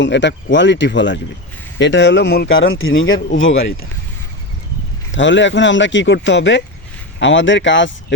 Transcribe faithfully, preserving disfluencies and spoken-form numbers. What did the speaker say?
এটা কোয়ালিটি ফল আসবে। এটা হলো মূল কারণ থিনিংয়ের উপকারিতা। তাহলে এখন আমরা কি করতে হবে আমাদের কাজ।